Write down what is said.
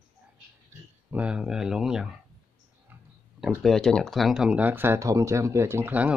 បាទវាលងយ៉ាងអំពែចេញអត់ខ្លាំងធម្មតាខ្សែធំចេះអំពែចេញខ្លាំង។